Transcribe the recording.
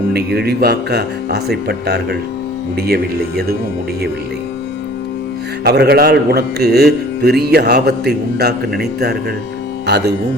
உன்னை இழிவாக்க ஆசைப்பட்டார்கள். முடியவில்லை, எதுவும் முடியவில்லை. அவர்களால் உனக்கு பெரிய ஆபத்தை உண்டாக்க நினைத்தார்கள், அதுவும்